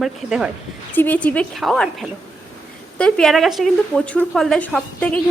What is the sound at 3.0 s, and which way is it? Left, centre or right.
A woman's voice, centre.